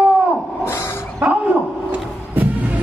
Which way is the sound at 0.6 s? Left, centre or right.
Left.